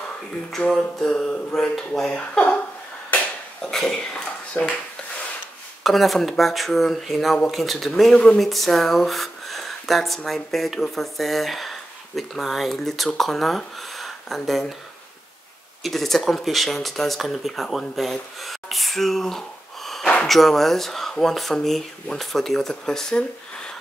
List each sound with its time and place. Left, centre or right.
0.7 s speech: centre
3.8 s speech: left
5.9 s speech: centre
15.8 s speech: centre
18.4 s gasp: centre
20.2 s speech: centre